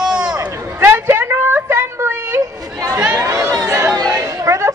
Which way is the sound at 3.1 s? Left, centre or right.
Right.